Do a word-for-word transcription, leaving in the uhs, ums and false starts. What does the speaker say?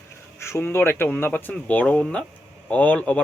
সুন্দর একটা ওন্না পাচ্ছেন, বড় ওন্না, অল ওভার।